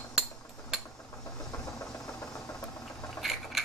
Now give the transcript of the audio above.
(no speech)